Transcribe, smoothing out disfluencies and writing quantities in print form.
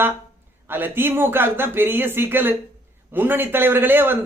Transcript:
அதுல திமுக தான் பெரிய சிக்கல். முன்னணி தலைவர்களே.